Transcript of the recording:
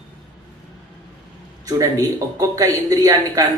చూడండి, ఒక్కొక్క ఇంద్రియాన్ని.